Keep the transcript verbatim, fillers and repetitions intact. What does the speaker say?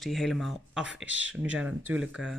Die helemaal af is. Nu zijn het natuurlijk uh,